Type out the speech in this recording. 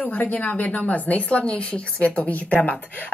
Hrdina v jednom z nejslavnějších světových dramat.